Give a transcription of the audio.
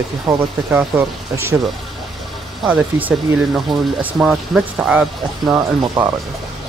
في حوض التكاثر الشبر، هذا في سبيل أنه الأسماك ما تتعب أثناء المطاردة.